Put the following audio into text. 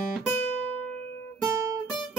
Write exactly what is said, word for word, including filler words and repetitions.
(no speech)